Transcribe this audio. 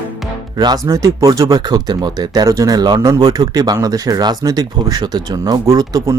রাজনৈতিক পর্যবেক্ষকদের মতে ১৩ জনের লন্ডন বৈঠকটি বাংলাদেশের রাজনৈতিক ভবিষ্যতের জন্য গুরুত্বপূর্ণ।